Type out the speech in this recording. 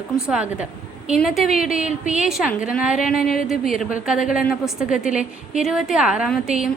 സ്വാഗതം. ഇന്നത്തെ വീഡിയോയിൽ PA Sankaranarayanan എഴുതിയ ബീർബൽ കഥകൾ എന്ന പുസ്തകത്തിലെ 26-ാമത്തെയും